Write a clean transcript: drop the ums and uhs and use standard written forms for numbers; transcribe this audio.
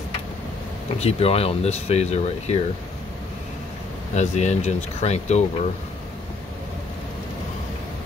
Keep your eye on this phaser right here as the engine's cranked over.